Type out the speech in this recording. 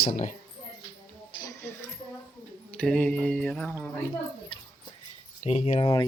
नाही.